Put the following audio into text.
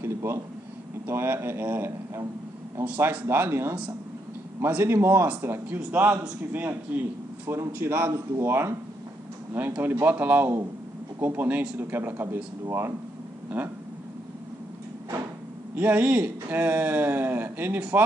Aquele banco. Então é um site da Aliança, mas ele mostra que os dados que vêm aqui foram tirados do WORM, né? Então ele bota lá o componente do quebra-cabeça do WORM, né? E aí ele fala.